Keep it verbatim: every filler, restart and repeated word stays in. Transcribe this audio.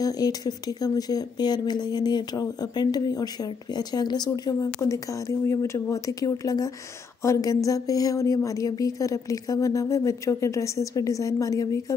Eight fifty का मुझे pair मिला, यानी पैंट भी और शर्ट भी। अच्छा, अगला सूट जो मैं आपको दिखा रही हूँ ये मुझे बहुत ही क्यूट लगा और गंजा पे है और ये मारिया बी का रेप्लिका बना हुआ है। बच्चों के ड्रेसेस पे डिज़ाइन मारिया बी का।